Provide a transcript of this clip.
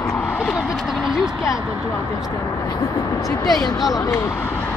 Katsokaa, katsotaan, kun on just kääntynyt tuolta jostain. Sitten teidän talo. Niin.